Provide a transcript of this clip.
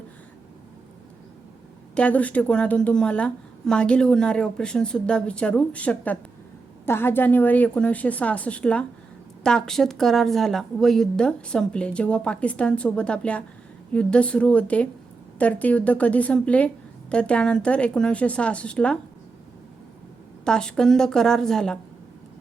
त्या दृष्टिकोनातून तुम्हाला मागील होणारे ऑपरेशनसुद्धा विचारू शकतात. 10 जानेवारी 1966ला ताश्कंद करार झाला व युद्ध संपले. जेव्हा पाकिस्तानसोबत आपल्या युद्ध सुरू होते, तर ते युद्ध कधी संपले? तर त्यानंतर 1966ला ताशकंद करार झाला.